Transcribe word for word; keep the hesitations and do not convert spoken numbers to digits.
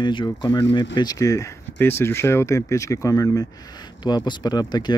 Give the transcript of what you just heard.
जो कमेंट में पेज के पेज से जो शाया होते हैं पेज के कमेंट में, तो आप उस पर राब्ता किया।